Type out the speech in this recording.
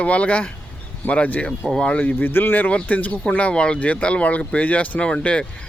ఇవ్వాలిగా. మరి వాళ్ళు ఈ విధులు నిర్వర్తించుకోకుండా వాళ్ళ జీతాలు వాళ్ళకి పే చేస్తున్నామంటే.